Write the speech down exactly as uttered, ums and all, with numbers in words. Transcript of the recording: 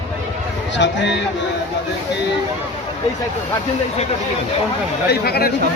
সাথে আহ, তাদেরকে। এই ফাঁকাটা।